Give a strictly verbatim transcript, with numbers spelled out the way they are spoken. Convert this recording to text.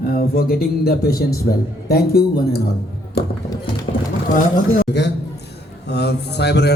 For getting the patients well. Thank you, one and all. ಒಂದೇ ಸಾಹೇಬರು.